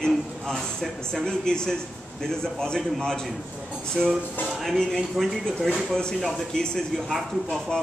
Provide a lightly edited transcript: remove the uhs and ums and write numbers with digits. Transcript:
In several cases, there is a positive margin. So, I mean, in 20 to 30% of the cases, you have to perform.